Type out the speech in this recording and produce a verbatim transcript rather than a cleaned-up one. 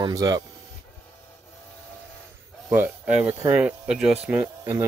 Warms up. But I have a current adjustment and then